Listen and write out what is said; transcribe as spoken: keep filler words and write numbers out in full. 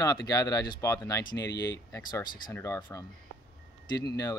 Not the guy that I just bought the nineteen eighty-eight X R six hundred R from didn't know.